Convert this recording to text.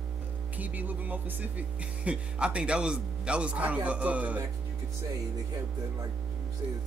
Can you be a little bit more specific? I think that was kind of I got something that you could say that helped that, like you said.